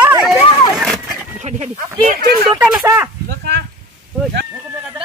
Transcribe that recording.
Dikha, dikha, di. Chin dota masa.